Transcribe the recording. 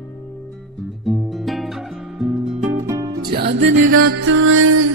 चांदनी रात में।